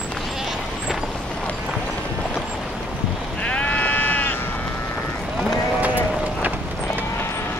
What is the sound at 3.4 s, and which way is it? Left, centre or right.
Sheep, left.